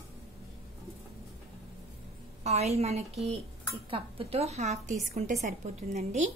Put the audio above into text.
Oil మనకి ఈ కప్పుతో హాఫ్ తీసుకుంటే సరిపోతుందండి.